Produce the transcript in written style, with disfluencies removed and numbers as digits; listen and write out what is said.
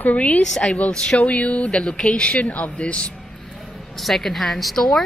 Queries, I will show you the location of this second-hand store.